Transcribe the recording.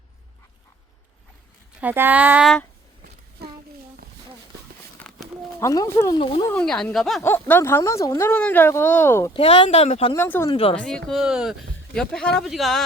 가자. 박명수는 오늘 오는 게 아닌가 봐. 어, 난 박명수 오늘 오는 줄 알고 대화한 다음에 박명수 오는 줄 알았어. 아니 그 옆에 할아버지가.